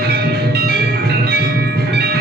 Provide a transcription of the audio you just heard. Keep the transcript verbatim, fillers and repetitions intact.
(no speech)